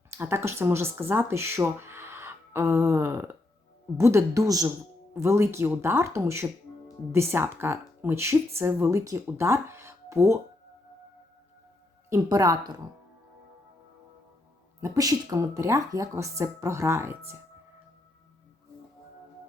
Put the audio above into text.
А також це може сказати, що буде дуже великий удар, тому що десятка мечів — це великий удар по імператору. Напишіть в коментарях, як у вас це програється.